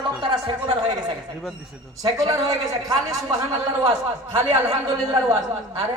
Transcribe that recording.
বক্তারা সেকুলার হয়ে গেছে, সেকুলার হয়ে গেছে, খালি সুবহানাল্লাহর ওয়াজ, খালি আলহামদুলিল্লাহর ওয়াজ। আরে।